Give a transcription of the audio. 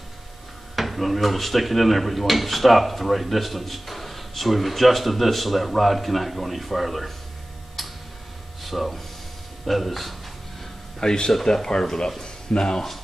You want to be able to stick it in there, but you want it to stop at the right distance. So we've adjusted this so that rod cannot go any farther. So that is how you set that part of it up. Now,